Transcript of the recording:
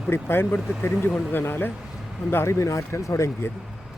அப்படி பயன்படுத்த தெரிஞ்சு கொண்டதுனால அந்த அறிவின் ஆற்றல் தொடங்கியது.